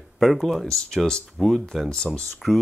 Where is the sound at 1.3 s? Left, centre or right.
Centre.